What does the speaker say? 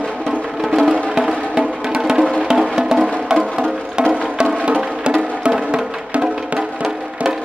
(no speech)